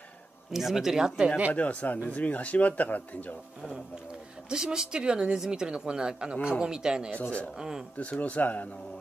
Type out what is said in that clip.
ネズミ捕りあったよね。田舎ではさ、ネズミが走り回ったからってんじゃん。私も知ってるよ、ネズミ捕りのこんなカゴみたいなやつ。そうそう。でそれをさ、